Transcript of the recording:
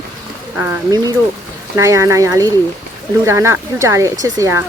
မိမိတို့နိုင်ရနိုင်ရလေးတွေအလူဒါနပြုကြတဲ့အချစ်စရာ။